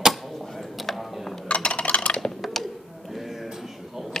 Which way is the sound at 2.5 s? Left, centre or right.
Centre.